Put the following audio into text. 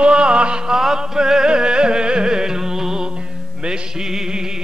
אפנו. משיב.